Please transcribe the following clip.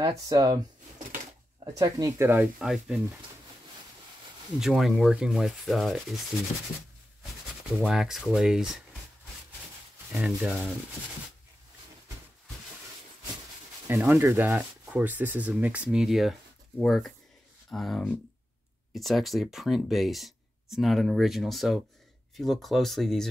That's a technique that I've been enjoying working with, is the wax glaze, and under that, of course, this is a mixed media work. It's actually a print base. It's not an original. So if you look closely, these